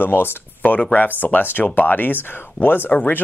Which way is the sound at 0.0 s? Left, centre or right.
Left.